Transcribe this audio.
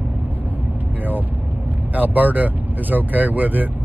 You know, Alberta is okay with it.